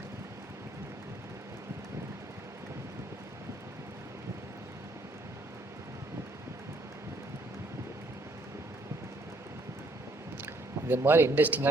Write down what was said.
இந்த மாதிரி இன்ட்ரெஸ்டிங்கான.